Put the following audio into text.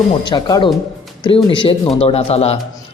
मोर्चा काढून तीव्र निषेध नोंदवण्यात आला.